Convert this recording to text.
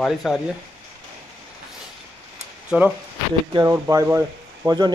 बारिश आ रही है। चलो टेक केयर और बाय बाय। और जो।